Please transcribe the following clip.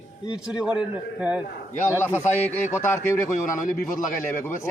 ইট চুরি করেন, হ্যাঁ। ইয়া আল্লাহ চাচা, এই কথা আর কেউ রে কইও না, নইলে বিপদ লাগাই লেবে। কইবে।